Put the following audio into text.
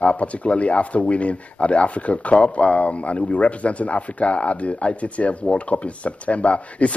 Particularly after winning at the Africa Cup, and he will be representing Africa at the ITTF World Cup in September.